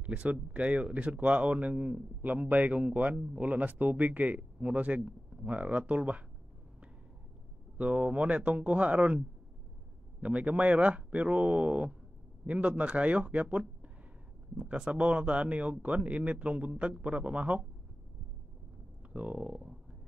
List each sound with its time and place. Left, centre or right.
0.0 s speech: right
7.7 s speech: right
10.2 s speech: right
19.1 s speech: right